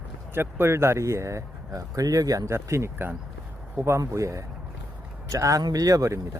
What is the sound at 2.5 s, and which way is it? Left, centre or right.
Speech, right.